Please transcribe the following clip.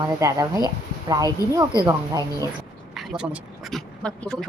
তোমাদের দাদাভাই প্রায় দিনই ওকে গঙ্গায় নিয়ে যায়।